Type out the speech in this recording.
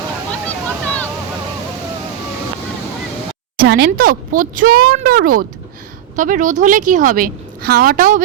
জানেন তো প্রচণ্ড রোদ, তবে রোদ হলে কি হবে, হাওয়াটাও।